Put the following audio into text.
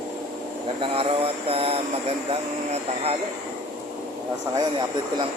Magandang araw at magandang tanghali. Sa ngayon, i-update ko lang.